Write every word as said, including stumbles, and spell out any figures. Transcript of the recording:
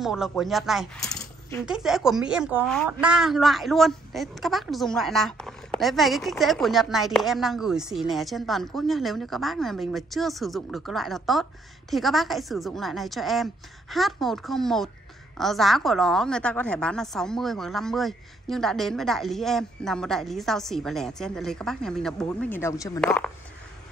Một là của Nhật này. Kích rễ của Mỹ em có đa loại luôn. Đấy, các bác dùng loại nào? Đấy, về cái kích rễ của Nhật này thì em đang gửi sỉ lẻ trên toàn quốc nhé. Nếu như các bác này mình mà chưa sử dụng được cái loại nào tốt thì các bác hãy sử dụng loại này cho em. H một không một, ờ, giá của nó người ta có thể bán là sáu mươi hoặc năm mươi, nhưng đã đến với đại lý em là một đại lý giao sỉ và lẻ thì em sẽ lấy các bác nhà mình là bốn mươi nghìn đồng trên một nọ.